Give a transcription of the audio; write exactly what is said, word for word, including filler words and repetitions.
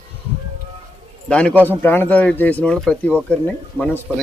దానికోసం ప్రాణత్యాగం చేసిన వాళ్ళు ప్రతి ఒక్కరిని మనం స్మరించుకోవాలి.